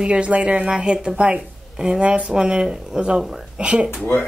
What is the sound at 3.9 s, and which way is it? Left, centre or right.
Speech, left.